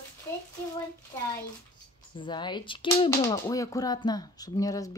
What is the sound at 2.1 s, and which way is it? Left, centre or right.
Speech, centre.